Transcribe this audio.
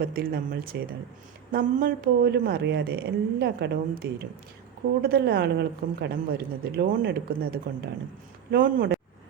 നമ്മൾ ചെയ്താൽ നമ്മൾ പോലും അറിയാതെ എല്ലാ കടവും തീരും. കൂടുതൽ ആളുകൾക്കും കടം വരുന്നത് ലോൺ എടുക്കുന്നത് കൊണ്ടാണ്. ലോൺ.